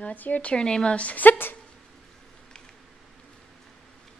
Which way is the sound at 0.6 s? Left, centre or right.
Left.